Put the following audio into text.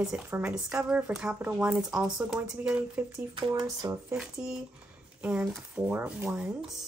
Is it for my Discover? For Capital One, it's also going to be getting 54, so 50 and 4 ones.